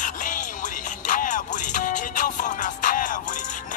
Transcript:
Lean with it, dab with it, hit them fuck now stab with it.